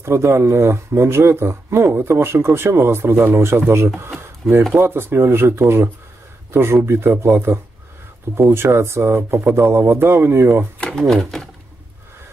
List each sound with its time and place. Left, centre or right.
0.0 s speech: right
10.8 s speech: centre